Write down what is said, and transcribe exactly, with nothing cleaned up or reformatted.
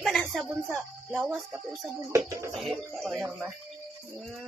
Man ang sabon sa lawas kato sabon. Pareho na. Mm.